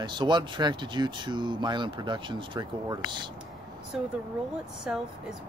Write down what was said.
So what attracted you to Mylan Productions' Draco Ortus? So the role itself is